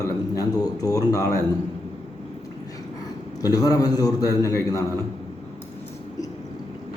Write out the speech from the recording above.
ഞാൻ ചോറിന്റെ ആളായിരുന്നു. 24 hours ചോറ് ഞാൻ കഴിക്കുന്ന ആളാണ്.